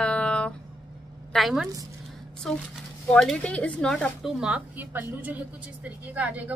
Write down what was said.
diamonds. So quality is not up to mark. ये पल्लू जो है कुछ इस तरीके का आ जाएगा।